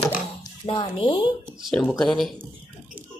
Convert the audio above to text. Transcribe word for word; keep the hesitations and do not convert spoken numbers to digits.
Nah, ni. Saya nak buka yang ni.